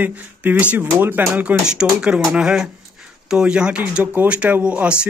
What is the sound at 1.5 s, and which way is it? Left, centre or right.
Speech, centre.